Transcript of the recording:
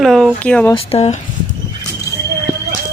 Hello, কি অবস্থা?